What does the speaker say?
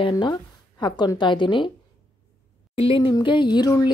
ಹಾಕ್ಕೊತಾ ಇದ್ದೀನಿ. ಇಲ್ಲಿ ನಿಮಗೆ ಈರುಳ್ಳಿ.